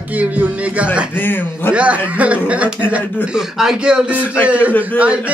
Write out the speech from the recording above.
Kill you, nigga. Like, damn, what did I do? What did I do? I killed this. I killed the beat.